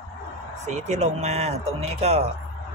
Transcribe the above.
สีที่ลงมาตรงนี้ก็